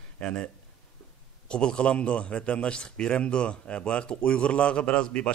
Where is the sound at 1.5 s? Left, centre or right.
Centre.